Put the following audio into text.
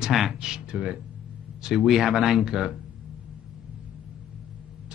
Attached to it. See, we have an anchor.